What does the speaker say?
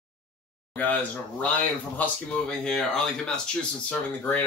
Guys, Ryan from Husky Moving here, Arlington, Massachusetts, serving the greater